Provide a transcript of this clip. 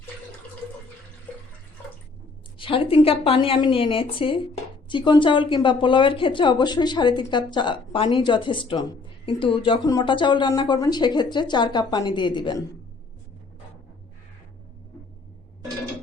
3.5 cup পানি আমি নিয়ে নিয়েছি। চিকন চাউল কিংবা পোলাওয়ের ক্ষেত্রে অবশ্যই 3.5 কাপ পানি যথেষ্ট, কিন্তু যখন মোটা চাউল রান্না করবেন সেক্ষেত্রে 4 কাপ পানি দিয়ে দিবেন।